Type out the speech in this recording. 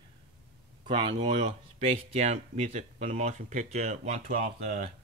Crown Royal, Space Jam music from the motion picture 112 the.